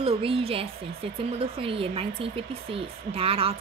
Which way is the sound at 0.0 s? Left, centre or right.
Right.